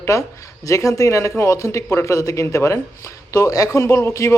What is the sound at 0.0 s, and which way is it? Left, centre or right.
Speech, left.